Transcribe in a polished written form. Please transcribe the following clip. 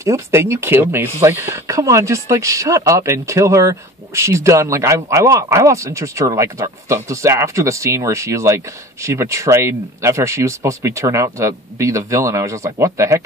Oops, then you killed me. It's just like, come on, just like shut up and kill her. She's done. Like I lost interest in her like after the scene where she was like, she betrayed, after she was supposed to be turned out to be the villain. I was just like, what the heck?